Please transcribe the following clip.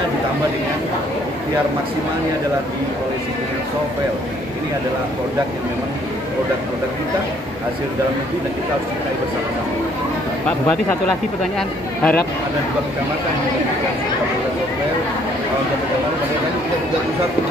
Ditambah dengan ikhtiar maksimalnya adalah dipolisi dengan Soffell. Ini adalah produk yang memang produk-produk kita hasil dalam negeri dan kita harus cintai bersama-sama. Pak Bupati, satu lagi pertanyaan, harap ada dua kecamatan yang mendapatkan sudah produk Soffell. Kalau dua kecamatan pada tadi kita 31.